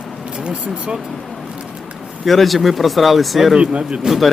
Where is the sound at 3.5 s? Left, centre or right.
Right.